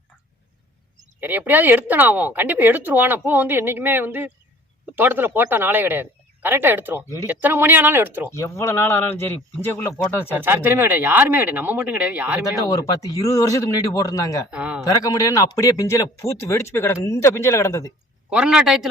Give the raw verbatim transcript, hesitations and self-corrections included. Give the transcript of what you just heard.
சரி, எப்படியாவது எடுத்தனாவும் கண்டிப்பா எடுத்துருவான். ஆனா பூ வந்து என்னைக்குமே வந்து தோட்டத்துல போட்ட நாளே கிடையாது. கரெக்டா எடுத்துருவோம். எடி- எத்தனை மணி ஆனாலும் எடுத்துருவோம். எவ்வளவு நாள் ஆனாலும் சரி, பிஞ்சைக்குள்ள போட்டது சரித்திரமே கிடையாது. யாருமே கிடையாது, நம்ம மட்டும் கிடையாது, யாருமே. கிட்டத்தட்ட ஒரு பத்து இருபது வருஷத்துக்கு முன்னாடி போட்டிருந்தாங்க. ஆ. திறக்க முடியலன்னு அப்படியே பிஞ்சையில பூத்து வெடிச்சு போய் கிடக்கு. இந்த பிஞ்சையில கிடந்தது. கொரோனா டயத்துல.